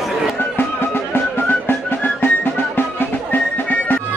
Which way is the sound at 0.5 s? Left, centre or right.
Left.